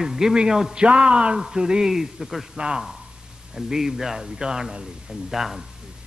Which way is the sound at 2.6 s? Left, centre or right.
Right.